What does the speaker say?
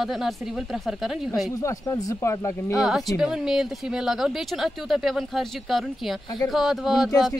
نرسری وٲلۍ پریفر کران یِہوٚے۔ اَسہِ بوٗزمُت اَتھ چھِ پٮ۪وان زٕ پارٹ لاگٕنۍ، میل تہٕ اَتھ چھِ پٮ۪وان میل تہٕ فیٖمیل لگاوُن، بیٚیہِ چھُنہٕ اَتھ تیوٗتاہ پٮ۪وان خرچہِ کَرُن کینٛہہ، کھاد واد باقٕے۔